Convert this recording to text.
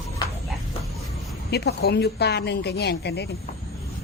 มีผักขมอยู่ป่าหนึ่งก็แย่งกันได้ดิ